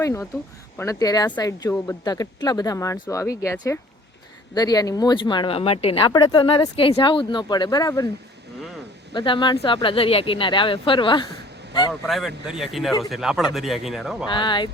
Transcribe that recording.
કોઈ નહોતું, પણ અત્યારે આ સાઈડ જો બધા કેટલા બધા માણસો આવી ગયા છે દરિયાની મોજ માણવા માટે. ને આપણે તો નરેશ ક્યાંય જવું જ ન પડે, બરાબર ને? બધા માણસો આપણા દરિયા કિનારે આવે ફરવા. અમારો પ્રાઇવેટ દરિયા કિનારો છે, એટલે આપણા દરિયા કિનારો. હા. એ.